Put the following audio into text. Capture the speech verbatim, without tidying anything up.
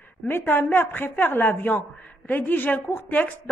Mais ta mère préfère l'avion. Rédige un court texte.